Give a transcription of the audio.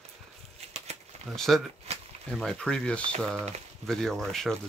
I said in my previous video where I showed the